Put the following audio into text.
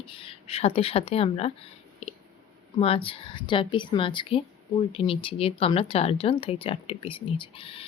সাথে সাথে আমরা 4 পিস মাছকে উল্টে নিচ্ছি, যেহেতু আমরা চারজন তাই 4টে পিস নিয়েছি।